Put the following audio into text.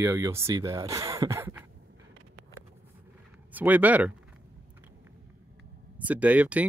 You'll see that. It's way better. It's a day of tinkering.